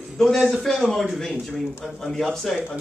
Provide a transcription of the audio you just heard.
Though there's a fair amount of range. I mean, on the upside, on